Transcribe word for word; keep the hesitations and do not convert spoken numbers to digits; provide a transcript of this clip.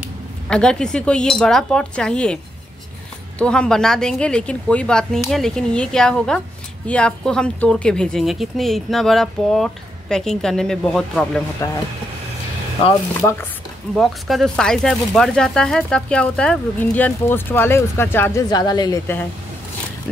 अगर किसी को ये बड़ा पॉट चाहिए तो हम बना देंगे, लेकिन कोई बात नहीं है। लेकिन ये क्या होगा, ये आपको हम तोड़ के भेजेंगे। कितने इतना बड़ा पॉट पैकिंग करने में बहुत प्रॉब्लम होता है और बॉक्स बॉक्स का जो साइज़ है वो बढ़ जाता है। तब क्या होता है, इंडियन पोस्ट वाले उसका चार्जेस ज़्यादा ले लेते हैं।